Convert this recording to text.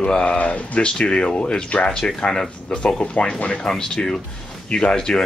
This studio, is Ratchet kind of the focal point when it comes to you guys doing